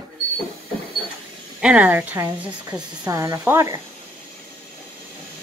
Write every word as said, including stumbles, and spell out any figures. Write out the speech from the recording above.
And other times it's 'cause it's not enough water.